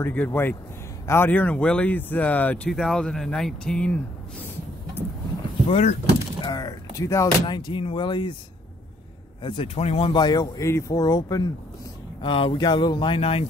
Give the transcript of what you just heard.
Pretty good way. Out here in Willys, 2019 footer, 2019 Willys. That's a 21 by 84 open. We got a little 99.